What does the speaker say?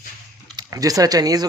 जिस तरह चाइनीज़।